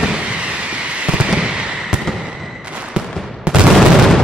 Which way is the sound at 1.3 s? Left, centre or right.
Right.